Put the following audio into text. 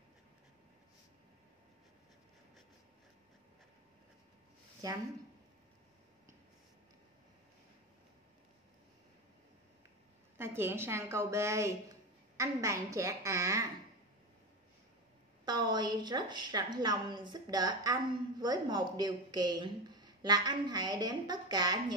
Chấm. Ta chuyển sang câu B. Anh bạn trẻ ạ, tôi rất sẵn lòng giúp đỡ anh với một điều kiện là anh hãy đếm tất cả những.